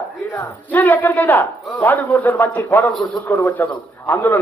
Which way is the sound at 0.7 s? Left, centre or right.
Left.